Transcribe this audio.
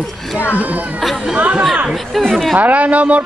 Ara, no more.